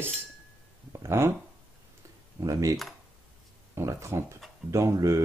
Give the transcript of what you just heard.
Voilà. On la met, on la trempe dans le